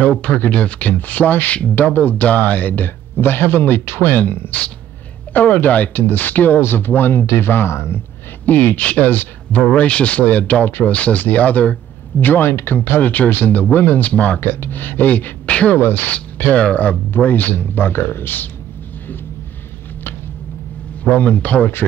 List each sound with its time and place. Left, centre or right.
0.2 s speech: left
8.5 s speech: left
9.8 s speech: centre
15.8 s speech: left
21.0 s speech: left